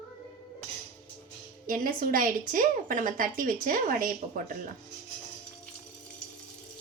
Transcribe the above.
எண்ணெய் சூடாயிடுச்சு. இப்போ நம்ம தட்டி வச்சு வடையை இப்போ போட்டுடலாம்.